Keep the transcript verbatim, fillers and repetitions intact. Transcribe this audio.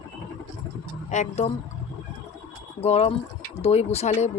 একদম গরম দই বসালে।